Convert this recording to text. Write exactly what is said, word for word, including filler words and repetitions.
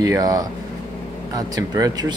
uh, uh, temperature.